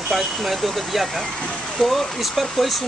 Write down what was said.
उपायुक्त महोदय को दिया था, तो इस पर कोई।